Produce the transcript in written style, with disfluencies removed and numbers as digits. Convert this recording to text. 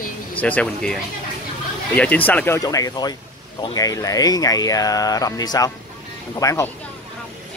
Xéo xéo bên kia. Bây giờ chính xác là cái ở chỗ này thôi. Còn ngày lễ, ngày rằm thì sao? Mình có bán không?